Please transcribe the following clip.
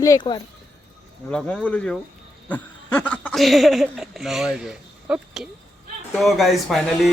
લે એકવાર. બ્લોગમાં બોલું છું એવું નવાય છે. ઓકે. તો ગાઈસ, ફાઇનલી.